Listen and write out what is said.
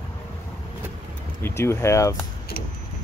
You do have